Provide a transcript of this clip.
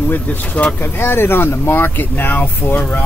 With this truck, I've had it on the market now for